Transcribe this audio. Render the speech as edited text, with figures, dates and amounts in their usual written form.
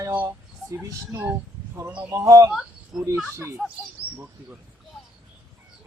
শ্রী বিষ্ণু শরণমহং করিষ্যে। ভক্তি করে।